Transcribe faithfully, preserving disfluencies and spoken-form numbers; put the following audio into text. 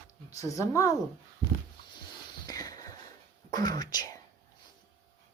Ну, це замало. Коротше.